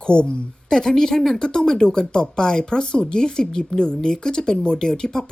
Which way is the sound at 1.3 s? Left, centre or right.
Left.